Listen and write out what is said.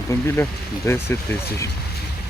Автомобіля 10 тисяч.